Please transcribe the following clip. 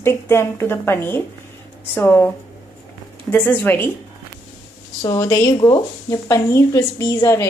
Stick them to the paneer. So this is ready. So there you go, your paneer crispies are ready.